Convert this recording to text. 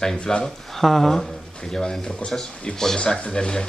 Está inflado, que lleva dentro cosas y puedes acceder directamente.